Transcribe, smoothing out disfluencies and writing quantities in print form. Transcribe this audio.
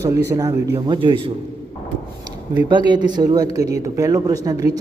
Solution આ વિડીયોમાં જોઈશું. વિભાગ એથી શરૂઆત કરીએ તો પહેલો પ્રશ્ન.